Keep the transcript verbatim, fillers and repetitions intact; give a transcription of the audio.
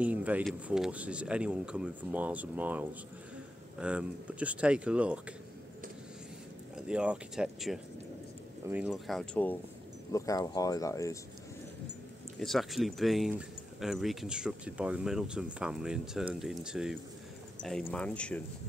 Invading forces, anyone coming for miles and miles. Um, but just take a look at the architecture. I mean, look how tall, look how high that is. It's actually been uh, reconstructed by the Middleton family and turned into a mansion.